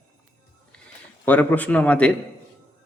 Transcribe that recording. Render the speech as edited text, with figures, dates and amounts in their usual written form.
পরের প্রশ্ন আমাদের।